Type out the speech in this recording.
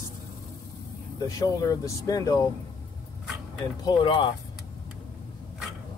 The shoulder of the spindle and pull it off.